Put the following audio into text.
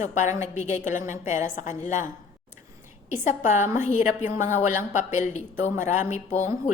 So parang nagbigay ka lang ng pera sa kanila. Isa pa, mahirap yung mga walang papel dito. Marami pong